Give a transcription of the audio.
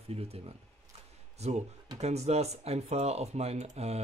Viele Themen. So, du kannst das einfach auf mein